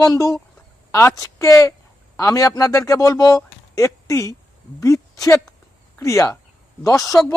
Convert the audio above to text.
বন্ধু, আজকে আমি আপনাদেরকে বলবো একটি বিচ্ছেদ ক্রিয়া। দর্শক।